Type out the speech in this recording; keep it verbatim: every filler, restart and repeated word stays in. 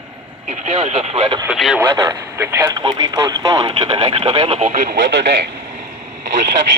If there is a threat of severe weather, the test will be postponed to the next available good weather day. Reception.